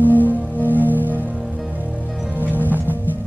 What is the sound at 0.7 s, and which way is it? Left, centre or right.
Music, right.